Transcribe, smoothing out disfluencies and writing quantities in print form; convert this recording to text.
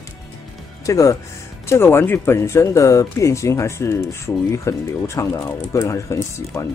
这个玩具本身的变形还是属于很流畅的啊，我个人还是很喜欢的。